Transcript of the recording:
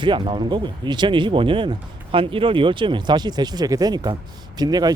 안 나오는 거고요. 2025년에는 한 1월, 2월쯤에 다시 대출 재개되니까 빚내가.